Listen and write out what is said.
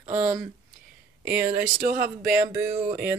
And I still have a bamboo, and